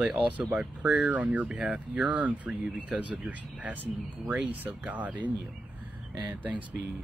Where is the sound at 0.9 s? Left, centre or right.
Right.